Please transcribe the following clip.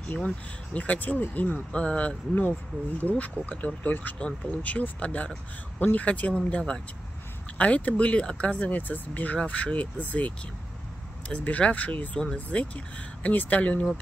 И он не хотел им новую игрушку, которую только что он получил в подарок, он не хотел им давать. А это были, оказывается, сбежавшие зэки. Сбежавшие из зоны зэки. Они стали у него.